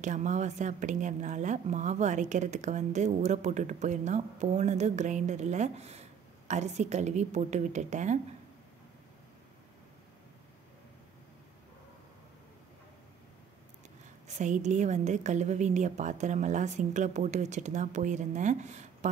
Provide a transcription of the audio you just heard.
அமாவாசை அப்படிங்கிறதுனால மாவு அரைக்கிறதுக்கு வந்து ஊற போட்டுட்டு போயிருந்தோம். போனது கிரைண்டரில் அரிசி கழுவி போட்டு விட்டுட்டேன். சைட்லேயே வந்து கழுவ வேண்டிய பாத்திரமெல்லாம் சிங்கில் போட்டு வச்சுட்டு தான் போயிருந்தேன்.